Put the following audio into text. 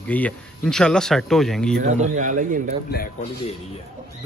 गई है, इंशाल्लाह सेट हो जाएंगी ये दोनों। ख्याल है ये अंडा ब्लैक वाली दे रही है।